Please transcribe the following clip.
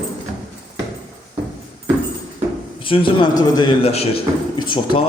Üçüncü mərtəbədə yerləşir 3 otaq.